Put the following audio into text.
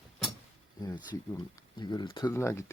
예, 지금 이거를 틀어놨기.